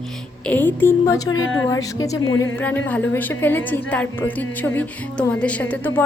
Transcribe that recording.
এই 3 বছরে ডুয়ার্সকে যে মনে প্রাণে ভালোবেসে ফেলেছি তার প্রতিচ্ছবি তোমাদের সাথে তো।